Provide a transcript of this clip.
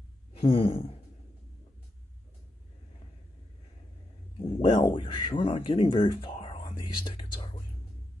Well, we are sure not getting very far on these tickets, are we?